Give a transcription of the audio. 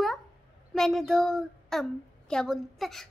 मैंने दो क्या बोलते।